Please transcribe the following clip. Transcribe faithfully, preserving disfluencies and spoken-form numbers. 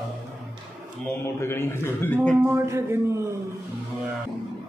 Momo ठगनी। Momo ठगनी।